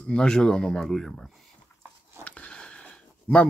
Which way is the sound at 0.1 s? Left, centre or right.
Centre.